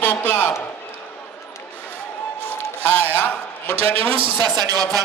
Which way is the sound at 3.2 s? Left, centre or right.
Left.